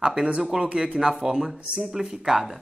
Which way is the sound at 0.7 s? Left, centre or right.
Right.